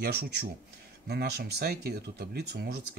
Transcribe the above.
Я шучу. На нашем сайте эту таблицу может